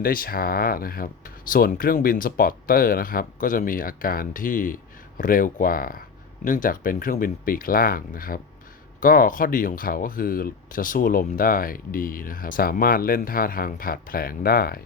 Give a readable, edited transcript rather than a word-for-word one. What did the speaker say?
ได้ช้านะครับ ส่วนเครื่องบิน spotter นะครับ ก็จะมีอาการที่เร็วกว่า เนื่องจากเป็นเครื่องบินปีกล่างนะครับ ก็ข้อดีของเขาก็คือจะสู้ลมได้ดีนะครับ สามารถเล่นท่าทางผาดแผลงได้